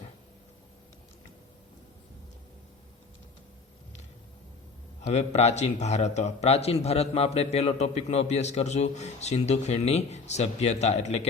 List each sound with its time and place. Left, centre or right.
5.1 s a man's voice: left